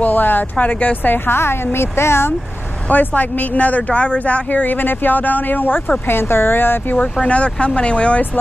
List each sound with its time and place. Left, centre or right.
0.0 s speech: left
2.9 s speech: left
6.0 s speech: left
7.2 s speech: left